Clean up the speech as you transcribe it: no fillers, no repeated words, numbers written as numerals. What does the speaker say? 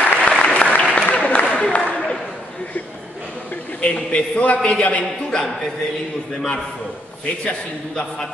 Empezó aquella aventura antes del Idus de marzo, fecha sin duda fatal.